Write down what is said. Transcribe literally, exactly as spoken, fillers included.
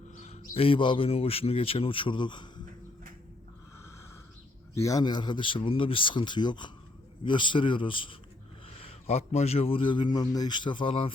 Eyüp abinin kuşunu geçen uçurduk. Yani arkadaşlar bunda bir sıkıntı yok. Gösteriyoruz. Atmaca vuruyor bilmem ne işte falan.